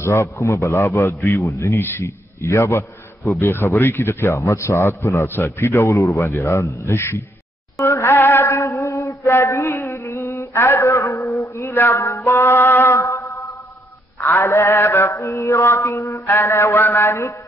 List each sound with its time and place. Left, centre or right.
0.0 s a man's voice: left
2.0 s a man's voice: left
3.3 s mantra: left
4.4 s a man's voice: left
7.0 s a man's voice: left
7.9 s music: left
8.2 s a sound: left
8.5 s a sound: left
9.7 s a sound: left
9.9 s a sound: left
14.3 s mantra: left
15.1 s mantra: left
16.3 s a man's voice: left